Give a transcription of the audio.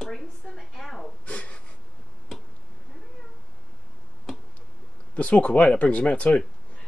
Brings them out. Just walk away, that brings them out too.